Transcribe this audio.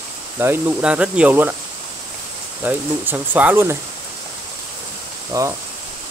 Đấy, nụ đang rất nhiều luôn ạ. Đấy, nụ trắng xóa luôn này. Đó.